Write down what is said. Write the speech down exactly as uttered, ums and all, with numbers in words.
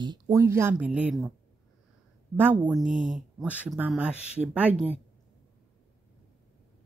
Ó ń yà mí lẹ́nu. Báwo ni wọ́n ṣe máa máa ṣe báyẹn?